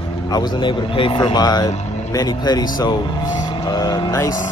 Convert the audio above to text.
I wasn't able to pay for my mani-pedi, so nice.